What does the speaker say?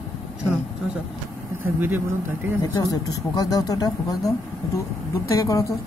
শোনো শোনো, থাক, ভিডিও পর্যন্ত, ঠিক আছে? দেখতে পাচ্ছ? একটু ফোকাস দাও তো, এটা ফোকাস দাও, একটু দূর থেকে করো তো।